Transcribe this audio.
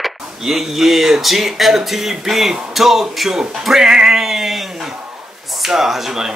いえいえ、 GLTV 東京ブレイン。さあ始まり。